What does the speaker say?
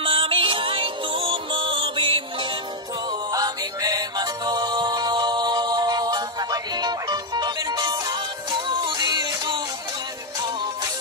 Mami, ay, tu movimiento a mí me mató. Verte sacudir tu cuerpo.